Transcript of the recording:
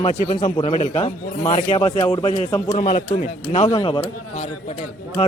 कामाची पण संपूर्ण भेटेल का? मार्क्या बस आउट बस संपूर्ण मालक तुम्ही. नाव सांगा बरं. फारुख पटेल.